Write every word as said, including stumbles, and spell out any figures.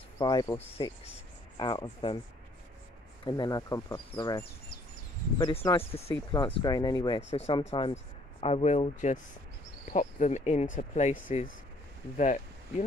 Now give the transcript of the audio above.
Five or six out of them, and then I compost the rest. But it's nice to see plants growing anywhere, so sometimes I will just pop them into places that, you